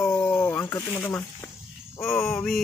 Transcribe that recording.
Oh, angkat teman-teman. Oh,